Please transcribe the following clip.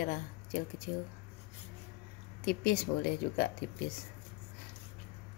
Kecil-kecil. Tipis boleh juga tipis.